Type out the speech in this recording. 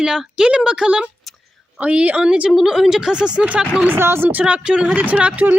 Gelin bakalım. Ay anneciğim, bunu önce kasasını takmamız lazım traktörün. Hadi traktörün.